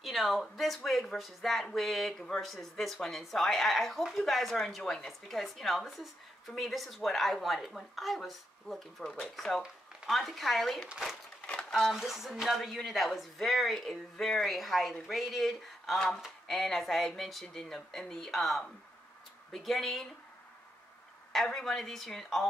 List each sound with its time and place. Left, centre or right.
0.0 s speech: centre
11.9 s speech: centre
21.3 s speech: centre